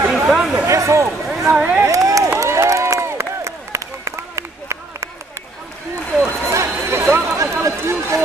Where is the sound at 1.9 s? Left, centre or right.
Right.